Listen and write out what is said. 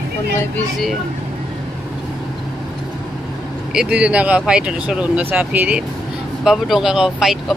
फोनमा बिजी। यी दुईजनाको फाइटहरू सुरु हुँदैछ फेरि। बाबु ढोकाको फाइटको।